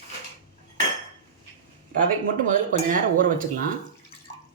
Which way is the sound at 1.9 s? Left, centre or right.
Right.